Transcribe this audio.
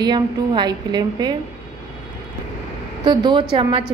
Medium to high flame पे। तो 2 चम्मच।